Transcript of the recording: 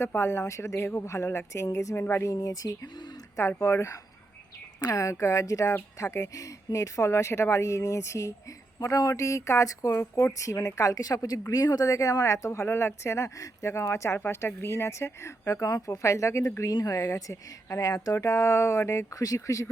পারলাম, সেটা দেখে খুব ভালো লাগছে। এঙ্গেজমেন্ট বাড়িয়ে নিয়েছি, তারপর যেটা থাকে নেট ফলোয়ার সেটা বাড়িয়ে নিয়েছি। মোটামুটি কাজ করছি। মানে কালকে সব কিছু গ্রিন হতে দেখে আমার এত ভালো লাগছে না, যেরকম আমার চারপাশটা গ্রিন আছে, ওরকম আমার প্রোফাইলটাও কিন্তু গ্রিন হয়ে গেছে। মানে এতটা মানে খুশি খুশি।